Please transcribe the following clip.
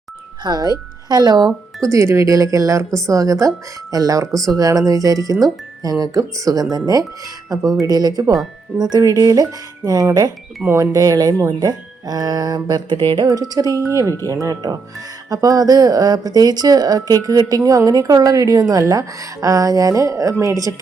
Hi hello, പുതിയൊരു വീഡിയോയിലേക്ക് എല്ലാവർക്കും സ്വാഗതം. എല്ലാവർക്കും സുഖമാണെന്ന് വിചാരിക്കുന്നു. ഞങ്ങൾക്കും സുഖം തന്നെ. അപ്പോൾ വീഡിയോയിലേക്ക് പോവാം. ഇന്നത്തെ വീഡിയോയിൽ ഞങ്ങളുടെ മോന്റെ, ഇളയ മോന്റെ ബർത്ത്ഡേയുടെ ഒരു ചെറിയ വീഡിയോ ആണ് കേട്ടോ. അപ്പോൾ അത് പ്രത്യേകിച്ച് കേക്ക് കട്ടിങ്ങോ അങ്ങനെയൊക്കെ ഉള്ള വീഡിയോ ഒന്നും അല്ല. ഞാൻ മേടിച്ച